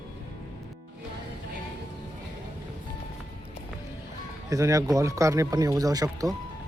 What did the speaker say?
इथून या गोल्फ कारने पण येऊ जाऊ शकतो.